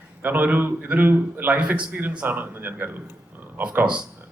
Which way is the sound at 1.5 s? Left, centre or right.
Centre.